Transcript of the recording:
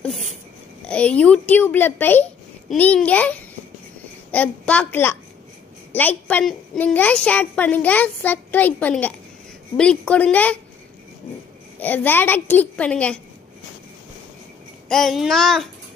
யூடியூப்ல போய் நீங்கள் பார்க்கலாம். லைக் பண்ணுங்க, ஷேர் பண்ணுங்க, சப்ஸ்கிரைப் பண்ணுங்க, பில் கொடுங்க, வேற கிளிக் பண்ணுங்க. நான்.